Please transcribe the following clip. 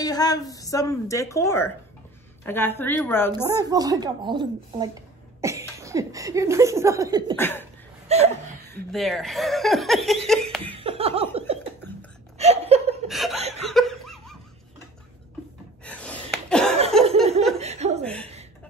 You have some decor. I got 3 rugs. What I feel like I'm all in, like, you're not in there. I was like,